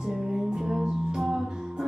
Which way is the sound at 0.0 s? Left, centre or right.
Centre.